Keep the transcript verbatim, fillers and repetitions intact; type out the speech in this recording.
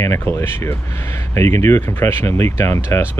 Mechanical issue. Now you can do a compression and leak down test, but